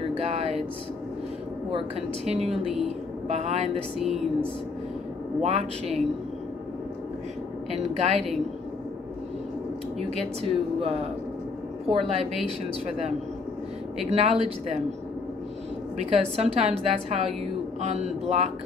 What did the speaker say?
Your guides who are continually behind the scenes, watching and guiding. You get to pour libations for them, acknowledge them, because sometimes that's how you unblock.